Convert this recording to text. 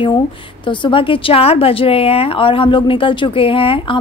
हूँ। तो सुबह के 4 बज रहे हैं और हम लोग निकल चुके हैं।